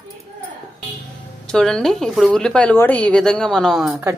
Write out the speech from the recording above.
చూడండి, ఇప్పుడు ఉల్లిపాయలు కూడా ఈ విధంగా మనం కట్